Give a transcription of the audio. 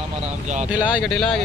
आराम जात। ढिलाई के।